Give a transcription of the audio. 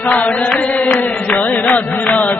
ছাড় রে। জয় রাধে।